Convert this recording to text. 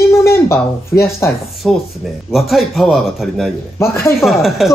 ームメンバーを増やしたいと。そうっすね。若いパワーが足りないよね。若いパワー。